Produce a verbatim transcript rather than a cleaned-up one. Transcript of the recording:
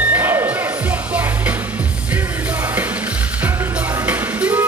Somebody, anybody, everybody.